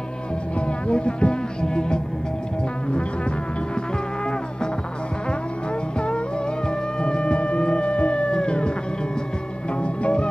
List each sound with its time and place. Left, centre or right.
0.6 s music: left
5.9 s music: left
9.8 s music: left